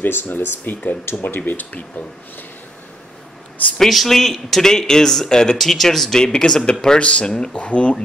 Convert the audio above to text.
Motivational speaker to motivate people. Especially today is the Teacher's Day because of the person who